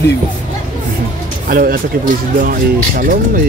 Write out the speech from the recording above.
Yo. Alò, antanke prezidan Shalom.